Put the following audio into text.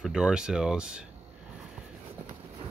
For door sills.